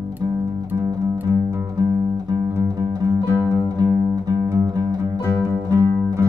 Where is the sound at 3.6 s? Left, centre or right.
Right.